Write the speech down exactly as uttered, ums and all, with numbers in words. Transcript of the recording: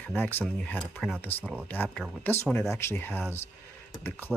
Connects, and then you had to print out this little adapter. With this one, it actually has the clip.